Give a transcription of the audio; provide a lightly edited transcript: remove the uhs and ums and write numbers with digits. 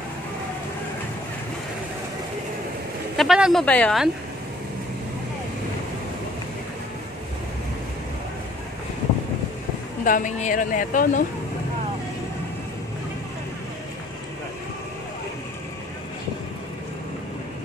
Napanood mo ba yon? Ang daming yero nito, no?